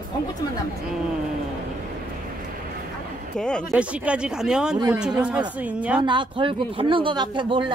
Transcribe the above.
건고추만 남지. 이렇게 몇 시까지 가면 고추를 살 수 있냐? 전화 걸고 받는 거밖에 몰라.